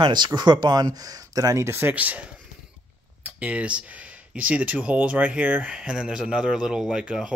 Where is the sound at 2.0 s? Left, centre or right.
Right.